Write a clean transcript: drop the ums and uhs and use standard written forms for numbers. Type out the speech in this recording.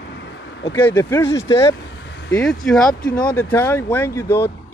Okay, the first step is you have to know the time when you do.